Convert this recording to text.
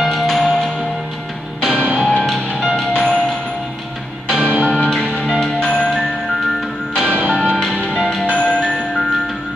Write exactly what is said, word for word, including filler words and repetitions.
(no speech)